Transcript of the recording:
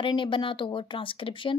RNA बना तो वो ट्रांसक्रिप्शन।